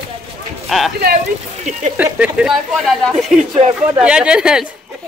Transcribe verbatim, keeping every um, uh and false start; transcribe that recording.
Ah. My four dada. Yeah, Janet.